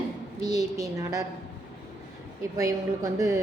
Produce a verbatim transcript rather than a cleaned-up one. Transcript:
VIP Nadar. இப்போ இவங்களுக்கு வந்து.